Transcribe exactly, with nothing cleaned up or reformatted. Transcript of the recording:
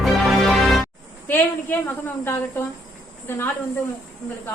தேவனுக்கே மகிமை உண்டாகட்டும். இந்த நாள் வந்து உங்களுக்கு.